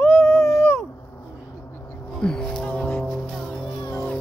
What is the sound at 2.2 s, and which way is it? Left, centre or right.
Music, centre.